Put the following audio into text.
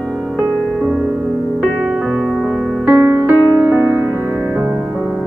(no speech)